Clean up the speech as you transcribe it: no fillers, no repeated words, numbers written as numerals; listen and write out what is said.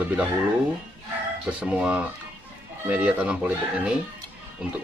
Lebih dahulu ke semua media tanam polybag ini untuk.